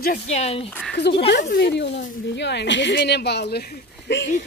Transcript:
Yani. Kız o kadar mı veriyorlar? Veriyor yani, gezmene bağlı.